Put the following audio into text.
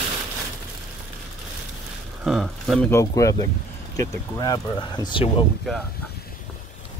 Huh, let me go get the grabber and see what we got.